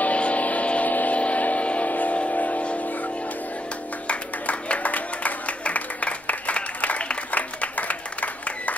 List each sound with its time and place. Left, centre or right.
0.0 s music: left
2.1 s a sound: left
4.1 s music: left